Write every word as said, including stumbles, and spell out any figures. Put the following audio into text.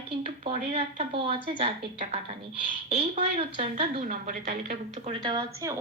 কিন্তু পরের একটা ব আছে যার পেটটা কাটা নেই। এই বয়ের উচ্চারণটা দু নম্বরে তালিকাভুক্ত করে দেওয়া আছে।